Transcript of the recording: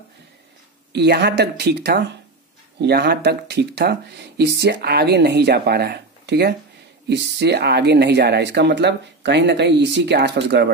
यहाँ तक ठीक था, यहाँ तक ठीक था, इससे आगे नहीं जा पा रहा है, ठीक है, इससे आगे नहीं जा रहा है। इसका मतलब कहीं ना कहीं इसी के आसपास गड़बड़।